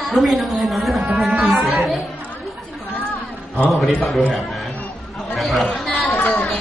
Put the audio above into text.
น้องเมย์ทำอะไรมาหรือเปล่าทำไมน้องเมย์เสียงแบบนั้น อ๋อวันนี้ฟังดูแหบนะ นะครับ ข้างหน้าเหลือเกินเนี่ย